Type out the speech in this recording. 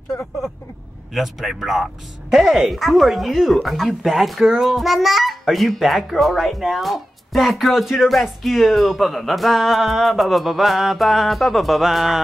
Let's play blocks. Hey, who are you? Are you Batgirl? Mama? Are you Batgirl right now? Batgirl to the rescue! Ba ba ba ba ba ba ba ba ba ba ba ba.